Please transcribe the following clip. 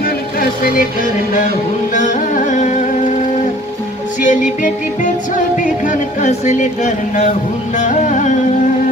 कसैले गर्न हुन्न, चेली बेटी बेच बिखन कसैले गर्न हुन्न।